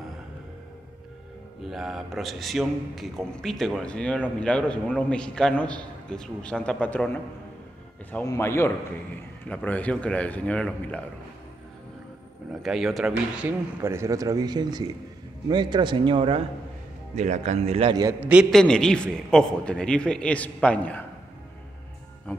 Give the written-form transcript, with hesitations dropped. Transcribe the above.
La procesión que compite con el Señor de los Milagros, según los mexicanos, que es su santa patrona, es aún mayor que la procesión que la del Señor de los Milagros. Bueno, acá hay otra virgen, parece otra virgen, sí. Nuestra Señora de la Candelaria de Tenerife. Ojo, Tenerife, España.